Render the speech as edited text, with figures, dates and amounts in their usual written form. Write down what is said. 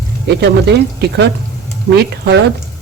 याच्यामध्ये तिखट, मीठ, हळद.